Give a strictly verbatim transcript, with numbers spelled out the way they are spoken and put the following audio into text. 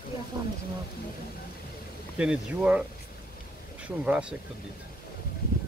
Keni dëgjuar shumë vrasje këto ditë.